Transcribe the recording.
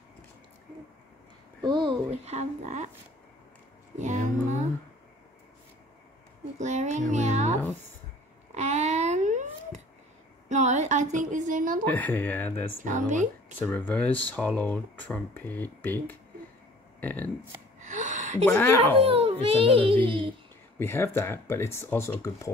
Oh, we have that. Yanma. Galarian Meowth. And no, I think is there another one? Yeah, there's another one. It's a reverse holo Trumpy Beak. And wow, it's another V. We have that, but it's also a good pull.